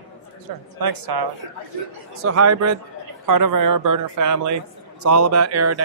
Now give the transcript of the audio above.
Sure. Thanks, Tyler. So hybrid, part of our AirBurner family. It's all about